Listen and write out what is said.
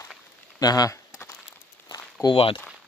Nähdään kuvat.